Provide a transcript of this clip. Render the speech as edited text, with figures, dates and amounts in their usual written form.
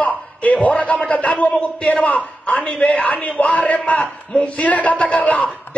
ඒ හොරකමට දඬුවමකුත් තියෙනවා. අනිවාර්යයෙන්ම මුන් සිරගත කරලා.